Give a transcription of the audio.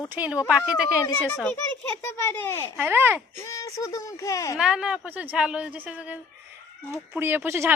উঠিয়ে নেবো, পাখিতে খেয়ে দিছে সব। কি করে খেতে পারে? হ্যাঁ রে। শুধু মুখে। না না, প্রচুর ঝাল হয়েছে, মুখ পুড়িয়ে প্রচুর ঝাল।